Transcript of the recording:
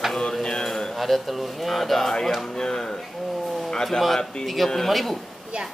Telurnya. Ada telurnya, ada ayamnya. ada Oh, cuma hatinya. 35.000. Iya.